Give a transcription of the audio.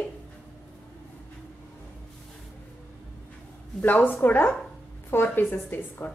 Blouse కూడా 4 pieces తీసుకోండి.